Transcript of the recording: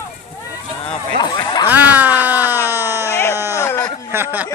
Ah.